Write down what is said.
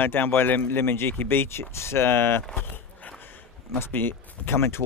Down by Liminjiki Beach. It's must be coming